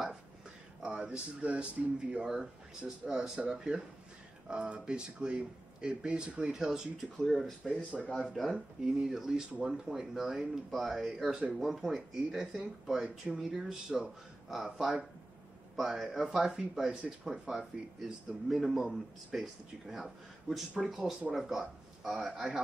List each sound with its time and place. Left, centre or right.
0.8 s speech: centre
1.4 s speech: right
6.5 s speech: centre
7.2 s a man's voice: centre